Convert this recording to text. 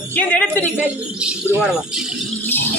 இந்த இடத்திற்கு இப்படி ஓடலாம்.